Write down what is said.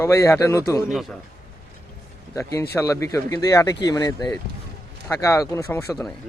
সবাই এই হাটে নতুন, যাকে ইনশাল্লাহ বিক্রি হবে। কিন্তু এই হাটে কি মানে থাকা কোনো সমস্যা তো নাই?